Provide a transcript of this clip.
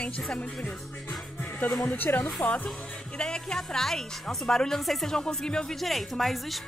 Gente, isso é muito bonito. E todo mundo tirando foto. E daí aqui atrás, nossa, o barulho, eu não sei se vocês vão conseguir me ouvir direito, mas os